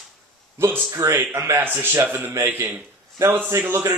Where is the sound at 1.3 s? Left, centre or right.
Right.